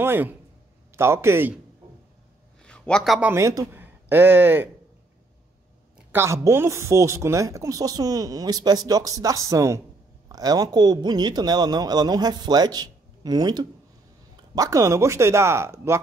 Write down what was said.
Tá ok. O acabamento é carbono fosco, né? É como se fosse uma espécie de oxidação. É uma cor bonita, né? Ela não reflete muito. Bacana, eu gostei do